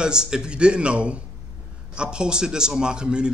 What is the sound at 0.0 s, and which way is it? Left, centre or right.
A man's voice, centre.